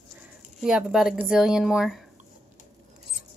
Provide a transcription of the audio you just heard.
We have about a gazillion more.